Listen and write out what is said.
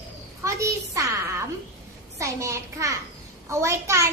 ข้อที่ 3 ใส่แมสค่ะ เอาไว้กัน